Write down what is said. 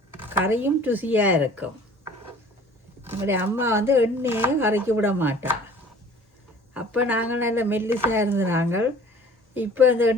கறியும் ருசியாக இருக்கும். எங்களுடைய அம்மா வந்து எண்ணெயே கறிக்கு விட மாட்டா. அப்போ நாங்கள் நல்ல மெல்லிசாக இருந்து நாங்கள் இப்போ இந்த.